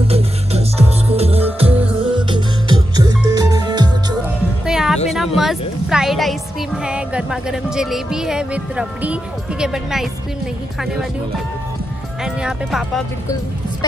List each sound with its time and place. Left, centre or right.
0.0 s music: centre
4.6 s music: centre
5.1 s a sound: centre
6.8 s speech: centre
12.4 s speech: centre